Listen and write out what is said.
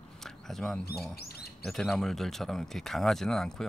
하지만 뭐 여태나물들처럼 이렇게 강하지는 않고요.